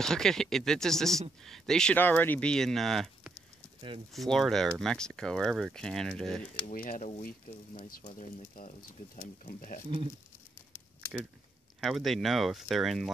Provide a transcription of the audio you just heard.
Look at it. This is this. They should already be in Florida or Mexico, wherever, Canada. We had a week of nice weather and they thought it was a good time to come back. Good. How would they know if they're in